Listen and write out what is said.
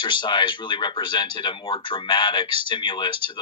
Exercise really represented a more dramatic stimulus to